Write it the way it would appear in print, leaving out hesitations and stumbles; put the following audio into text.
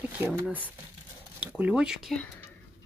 Такие у нас кулечки.